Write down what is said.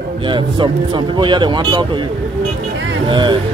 Yeah, some people here, they want to talk to you. Yeah.